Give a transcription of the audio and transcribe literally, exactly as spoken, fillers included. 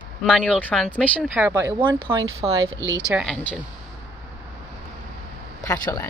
Manual transmission powered by a one point five litre engine. Petrol engine.